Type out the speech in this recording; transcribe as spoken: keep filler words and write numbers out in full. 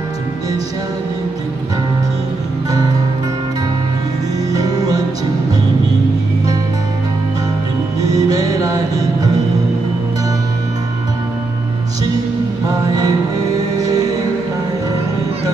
情的声已经响起，离你犹原情绵绵，因伊欲来离开，心爱的。